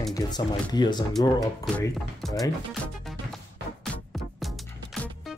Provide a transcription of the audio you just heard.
And get some ideas on your upgrade, right?